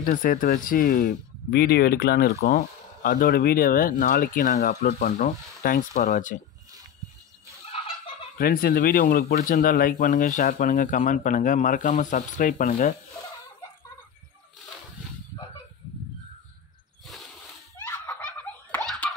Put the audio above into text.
சேர்த்து வச்சு வீடியோ எடுக்கலான்னு இருக்கோம். அதோட வீடியோவை நாளைக்கு நாங்கள் அப்லோட் பண்ணுறோம். Thanks for வாட்சிங் ஃப்ரெண்ட்ஸ். இந்த வீடியோ உங்களுக்கு பிடிச்சிருந்தால் லைக் பண்ணுங்கள், ஷேர் பண்ணுங்கள், கமெண்ட் பண்ணுங்கள், மறக்காமல் சப்ஸ்கிரைப் பண்ணுங்கள்.